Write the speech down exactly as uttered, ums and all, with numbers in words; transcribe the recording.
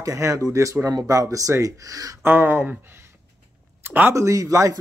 Can handle this, what I'm about to say. Um, I believe life